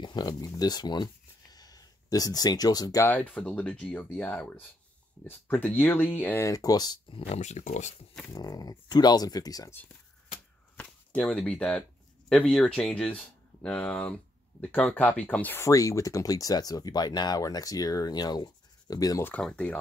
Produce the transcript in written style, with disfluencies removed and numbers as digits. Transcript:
That'll be this one. This is the St. Joseph Guide for the Liturgy of the Hours. It's printed yearly and it costs, how much did it cost? $2.50. Can't really beat that. Every year it changes. The current copy comes free with the complete set. So if you buy it now or next year, you know, it'll be the most current date.